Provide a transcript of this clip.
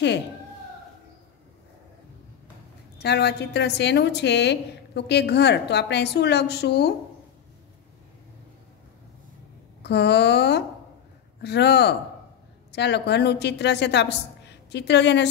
છે. ચાલો, આ ચિત્ર શેનું છે? તો કે ઘર. તો આપણે શું લખશું? ઘ ર. ચાલો, ઘરનું ચિત્ર છે તો આપણે ચિત્ર જોઈને.